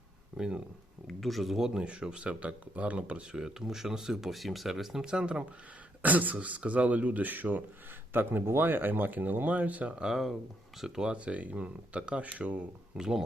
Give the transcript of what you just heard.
Він дуже згодний, що все так гарно працює, тому що носив по всім сервісним центрам. Сказали люди, що так не буває, аймаки не ламаються, а ситуація їм така, що зламалася.